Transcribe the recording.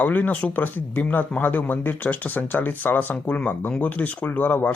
સાવલીના સુપ્રસિદ્ધ ભીમનાથ મહાદેવ મંદિર ટ્રસ્ટ સંચાલિત શાળા સંકુલમાં ગંગોત્રી સ્કૂલ દ્વારા.